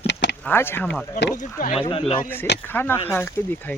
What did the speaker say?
आज हम आपको हमारे ब्लॉग से खाना खा के दिखाएंगे.